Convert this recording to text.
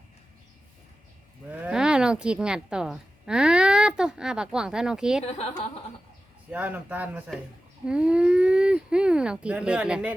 เบิ่ง อ้าวน้องคิดงัดต่ออ้าตัวอ้าปากกว้างท่าน้องคิด สิเอาน้ำตาลมาใส่ น้องคิดเด็ดเลย เนื้อเน้น